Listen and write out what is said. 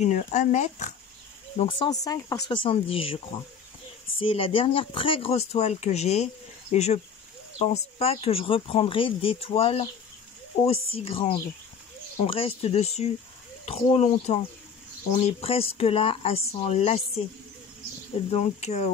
Une 1 mètre, donc 105 par 70 je crois. C'est la dernière très grosse toile que j'ai et je pense pas que je reprendrai des toiles aussi grandes. On reste dessus trop longtemps. On est presque là à s'en lasser. Donc